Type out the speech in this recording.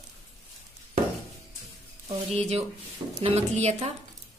और ये जो नमक लिया था।